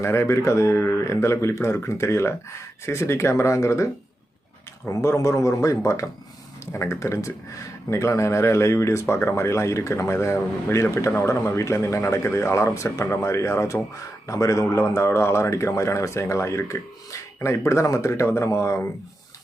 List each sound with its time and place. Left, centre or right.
0.0 s speech: left
4.9 s speech: left
11.4 s speech: left